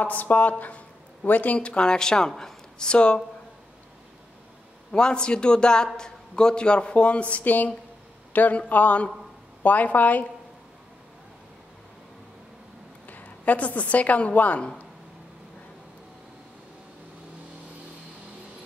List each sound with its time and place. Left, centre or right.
0.0 s speech: left
4.9 s speech: centre; by 10.2 s left
13.0 s a woman's voice: left